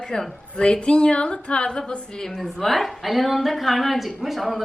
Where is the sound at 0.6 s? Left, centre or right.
Left.